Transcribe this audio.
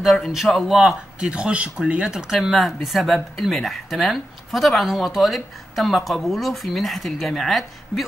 ان شاء الله تخش كليات القمة بسبب المنح، تمام. فطبعا هو طالب تم قبوله في منحة الجامعات.